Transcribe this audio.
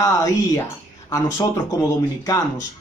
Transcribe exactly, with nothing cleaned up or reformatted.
Cada día a nosotros como dominicanos.